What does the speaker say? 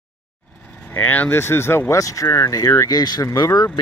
And this is a Western irrigation mover.